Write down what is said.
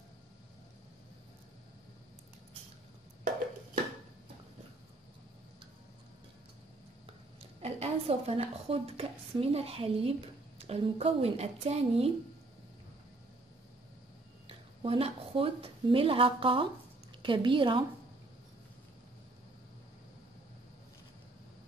الآن سوف نأخذ كأس من الحليب المكون الثاني، ونأخذ ملعقة كبيرة.